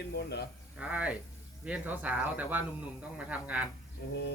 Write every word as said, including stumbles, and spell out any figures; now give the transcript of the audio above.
มนต์เหรอ ใช่เรียนสาวๆ แต่ว่าหนุ่มๆ ต้องมาทำงาน โอ้โห